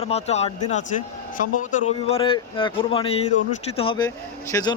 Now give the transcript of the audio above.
মাত্র 8 দিন আছে, সম্ভবত রবিবারে কোরবানি ঈদ অনুষ্ঠিত হবে, সেজন্য।